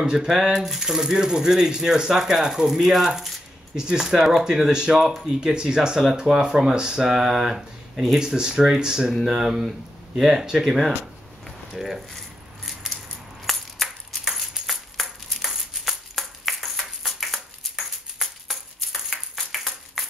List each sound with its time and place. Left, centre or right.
0.0 s speech: right
0.4 s speech: centre
3.7 s speech: centre
13.5 s a sound: centre